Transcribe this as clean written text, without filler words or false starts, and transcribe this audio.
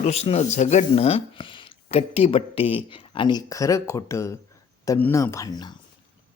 रुसणं झगडणं, कट्टीबट्टे आणि खरं खोटं तणणं भांडणं.